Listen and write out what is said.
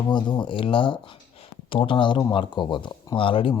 ಇಲ್ಲ ತೋಟನಾದರೂ ಮಾಡ್ಕೋಬೋದು. ಆಲ್ರೆಡಿ.